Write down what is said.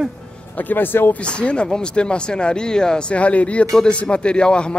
Aqui vai ser a oficina, vamos ter marcenaria, serralheria, todo esse material armado.